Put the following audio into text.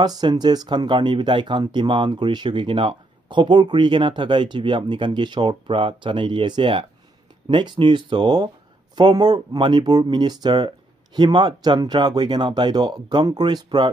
Census khan karne bi tai khan demand kurishe koi kena khobor kuri kena thaka etu bi apni khan ke short pra janai di ase. Next news to former Manipur Minister Hemachandra koi kena tai to Congress pra.